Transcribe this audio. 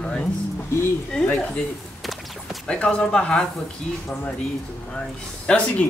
Mais. E vai querer. Vai causar um barraco aqui com a Maria e tudo mais. É o seguinte.